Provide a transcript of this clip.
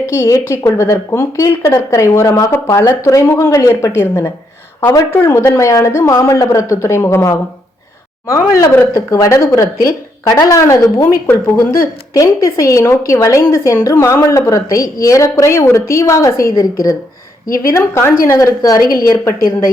ஏற்றிக் கொள்வதற்கும் கீழ்கடற்கரை ஓரமாக பல துறைமுகங்கள் ஏற்பட்டிருந்தன. அவற்றுள் முதன்மையானது மாமல்லபுரத்து துறைமுகமாகும். மாமல்லபுரத்துக்கு வடதுபுறத்தில் கடலானது பூமிக்குள் புகுந்து தென் திசையை நோக்கி வளைந்து சென்று மாமல்லபுரத்தை ஏறக்குறைய ஒரு தீவாக செய்திருக்கிறது. இவ்விதம் காஞ்சி நகருக்கு அருகில் ஏற்பட்டிருந்த